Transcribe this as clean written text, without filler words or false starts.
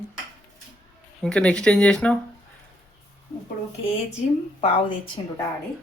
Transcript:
ఇంకా నెక్స్ట్ ఏం చేసినావు? ఇప్పుడు కేజీ పావు తెచ్చిండు డాడీ.